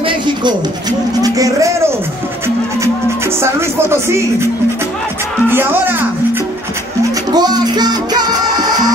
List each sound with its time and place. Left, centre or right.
1.2 s speech: centre
5.5 s speech: centre
7.3 s music: centre